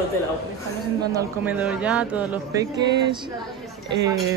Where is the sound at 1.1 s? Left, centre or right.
Centre.